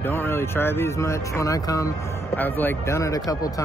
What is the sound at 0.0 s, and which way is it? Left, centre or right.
Speech, centre.